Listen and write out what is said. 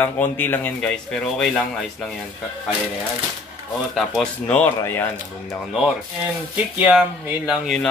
Konti lang yan guys, pero okay lang, ayos lang yan. Kaya na yan. Oh, tapos Knorr, ayan, bumili ako Knorr. And kikiam, yun lang.